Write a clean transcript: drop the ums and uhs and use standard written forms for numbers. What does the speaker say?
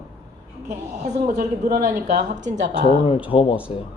계속 뭐 저렇게 늘어나니까 확진자가. 저 오늘 저거 먹었어요.